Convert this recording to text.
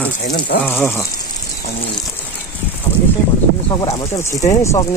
छैन नि त। अनि अब यसै भएर सकभर हाम्रो चाहिँ छिटै नै सक्ने।